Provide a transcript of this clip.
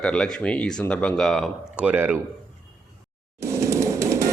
లక్ష్మి ఈ సందర్భంగా కోరారు.